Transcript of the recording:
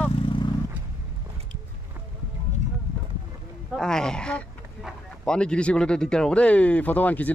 Ai, pani girise koile toh dikdar hobo de, photo khan khichi.